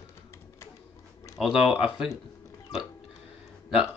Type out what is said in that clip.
Although I think, but no.